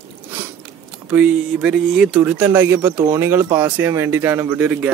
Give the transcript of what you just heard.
അപ്പോൾ ഇവർ ഈ തുരുത്തുണ്ടാക്കിയപ്പോൾ തോണികൾ പാസ് ചെയ്യാൻ വേണ്ടിയിട്ടാണ് ഇവിടെ ഒരു